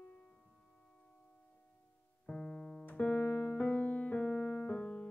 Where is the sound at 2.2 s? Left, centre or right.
Centre.